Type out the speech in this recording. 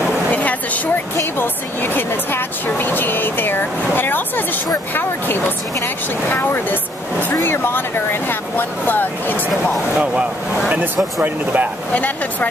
It has a short cable so you can attach your VGA there, and it also has a short power cable so you can actually power this through your monitor and have one plug into the wall. Oh, wow. And this hooks right into the back. And that hooks right